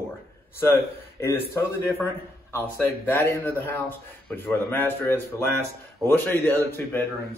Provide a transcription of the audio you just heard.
So it is totally different. I'll save that end of the house, which is where the master is, for last. But we'll show you the other two bedrooms.